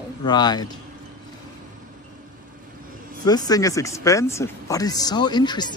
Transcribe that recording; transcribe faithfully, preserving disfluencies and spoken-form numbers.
Right. This thing is expensive, but it's so interesting.